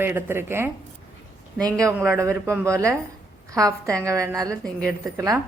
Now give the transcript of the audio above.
எடுத்திருக்கேன். நீங்கள் உங்களோட விருப்பம் போல் ஹாஃப் தேங்காய் வேணாலும் நீங்கள் எடுத்துக்கலாம்.